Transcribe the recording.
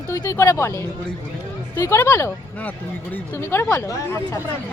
তুই তুই করে বলে। তুই করে বলো? না, তুমি করেই। তুমি করে বলো। আচ্ছা আচ্ছা।